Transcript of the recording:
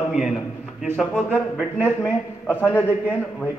آدمي آهن. جيئن سپوز ڪر وٽنيس ۾ اسان جا جيڪي آهن.